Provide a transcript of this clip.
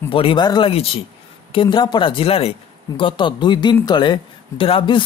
ବଢ଼ିବାରେ ଲାଗିଛି। କେନ୍ଦ୍ରାପଡ଼ା ଜିଲ୍ଲାରେ ଗତ 2 ଦିନ ତଳେ ଡ୍ରାବିସ୍।